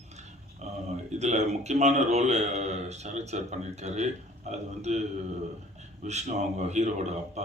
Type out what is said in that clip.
இதில் முக்கியமான role Sarath sir பண்ணியிருக்காரு. அது வந்து விஷ்ணு அவங்க ஹீரோவோட அப்பா.